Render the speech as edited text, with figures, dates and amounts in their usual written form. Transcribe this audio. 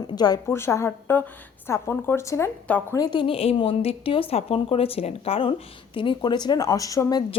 জয়পুর শহরটা স্থাপন করছিলেন, তখনই তিনি এই মন্দিরটিও স্থাপন করেছিলেন, কারণ তিনি করেছিলেন অশ্বমেধ।